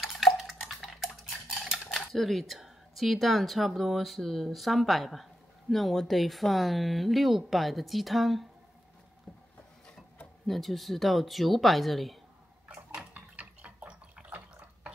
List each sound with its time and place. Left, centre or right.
0.0 s dishes: centre
1.9 s speech: centre
10.4 s speech: centre
12.6 s water: centre